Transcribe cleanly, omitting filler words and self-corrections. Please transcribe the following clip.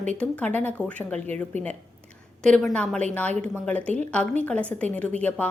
கண்டித்தும் கண்டன கோஷங்கள் எழுப்பினர். திருவண்ணாமலை நாயுடுமங்கலத்தில் அக்னி கலசத்தை நிறுவிய